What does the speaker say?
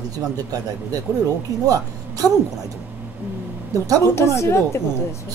一番でっかい台風で、これより大きいのは多分来ないと思う。でも多分来ないけど、今年はってことでしょ。